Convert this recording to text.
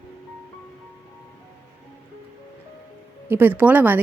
இப்போ இது போல்.